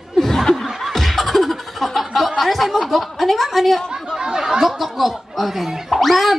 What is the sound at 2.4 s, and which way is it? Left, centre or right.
A woman's voice, centre.